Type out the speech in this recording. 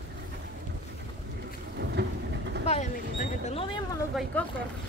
Vaya, mi linda gente, no vimos los baicocos.